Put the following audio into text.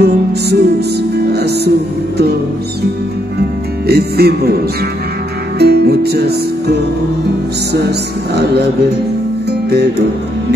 Con sus asuntos. Hicimos muchas cosas a la vez, pero.